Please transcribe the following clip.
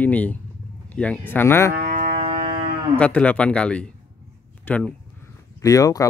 Ini yang sana ke-8 kali. Dan beliau kalau